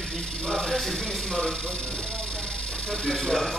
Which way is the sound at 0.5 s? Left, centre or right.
Centre.